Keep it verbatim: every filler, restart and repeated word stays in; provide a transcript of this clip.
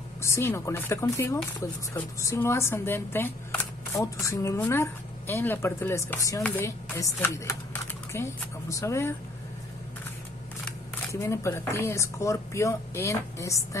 Si no conecta contigo, puedes buscar tu signo ascendente o tu signo lunar en la parte de la descripción de este video. Ok, vamos a ver qué viene para ti, Escorpio, en esta.